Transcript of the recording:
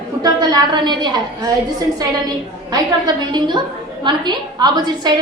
Foot of the ladder అనేది adjacent side అని, height of the building మనకి opposite side.